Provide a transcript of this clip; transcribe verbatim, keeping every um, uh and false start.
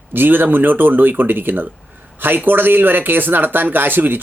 ജീവിതം മുന്നോട്ട് കൊണ്ടുപോയിക്കൊണ്ടിരിക്കുന്നത്. ഹൈക്കോടതിയിൽ വരെ കേസ് നടത്താൻ കാശ് പിരിച്ചു.